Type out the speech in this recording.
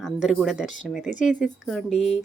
అందరూ కూడా దర్శనం అయితే చేసేసుకోండి.